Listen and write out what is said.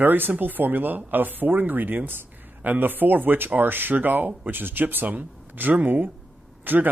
Very simple formula of 4 ingredients, and the 4 of which are shigao, which is gypsum, zhimu,